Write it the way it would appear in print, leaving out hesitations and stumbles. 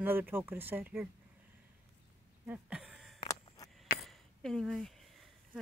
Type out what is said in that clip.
Another toe could have sat here. Yeah. Anyway.